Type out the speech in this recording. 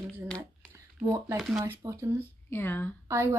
And like what, like nice bottoms. Yeah. I wear.